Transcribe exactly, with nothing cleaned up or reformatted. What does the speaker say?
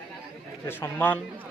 যে সম্মান।